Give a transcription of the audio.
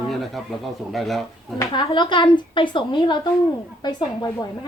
นี่นะครับเราก็ส่งได้แล้ว นะคะ แล้วการไปส่งนี่เราต้องไปส่งบ่อยๆไหมคะ